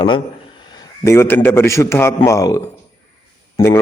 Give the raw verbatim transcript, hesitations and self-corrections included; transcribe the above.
ദൈവത്തിന്റെ പരിശുദ്ധാത്മാവ്. നിങ്ങൾ.